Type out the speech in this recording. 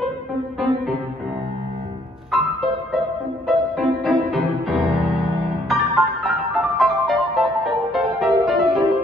(no speech)